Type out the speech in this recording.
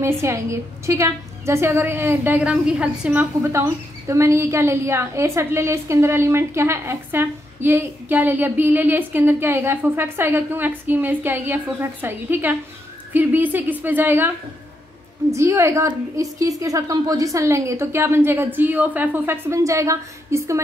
में से आएंगे, ठीक है। जैसे अगर डायग्राम की हेल्प से मैं आपको बताऊं तो मैंने ये क्या ले लिया, ए सेट ले लिया, इसके अंदर एलिमेंट क्या है, एक्स है। ये क्या ले लिया, बी ले लिया, इसके अंदर क्या आएगा, F of x आएगा, क्यों, एक्स की इमेज क्या आएगी, F of x आएगी, ठीक है। फिर बी से किस पे जाएगा, जी होएगा, और इसकी इसके साथ कंपोजिशन लेंगे तो क्या बन जाएगा, g of f of x बन जाएगा। इसको मैं